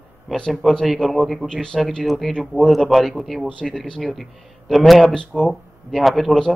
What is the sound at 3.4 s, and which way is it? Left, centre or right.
Speech, centre.